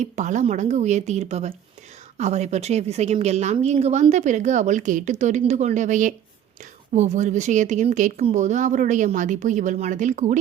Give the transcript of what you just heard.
பல மடங்கு உயர்த்தியிருப்பவர். அவரை பற்றிய விஷயம் எல்லாம் இங்கு வந்த பிறகு அவள் கேட்டு தெரிந்து கொண்டவையே. ஒவ்வொரு விஷயத்தையும் கேட்கும்போது அவருடைய மதிப்பு இவள் மனதில் கூடி.